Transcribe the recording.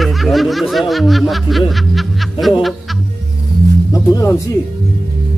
Lanjut saya mati re. Ayo. Na bune La Hamsi?